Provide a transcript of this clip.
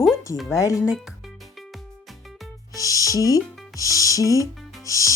Будівельник. Щі, щі,